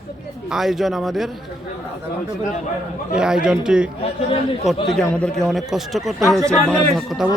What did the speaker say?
আয়োজন আমাদের। এই আয়োজনটি করতে গিয়ে আমাদেরকে অনেক কষ্ট করতে হয়েছে, বারবার কথা।